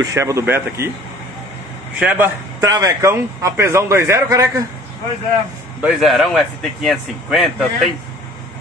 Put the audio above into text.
O Sheba do Beto aqui. Sheba, Travecão, apesão 2.0, careca? 2.0. 2.0, FT550, tem.